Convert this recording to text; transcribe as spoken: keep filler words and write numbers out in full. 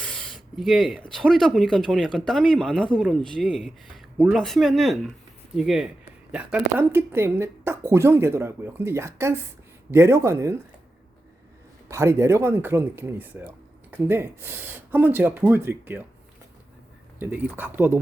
이게 철이다 보니까 저는 약간 땀이 많아서 그런지 올라서면은 이게 약간 땀기 때문에 딱 고정이 되더라고요. 근데 약간 내려가는, 발이 내려가는 그런 느낌은 있어요. 근데 한번 제가 보여드릴게요. 근데 이거 각도가 너무